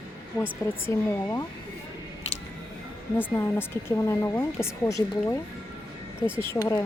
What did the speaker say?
Ось про ці мова. Не знаю, наскільки вони новенькі, схожі були. 1000 гривень.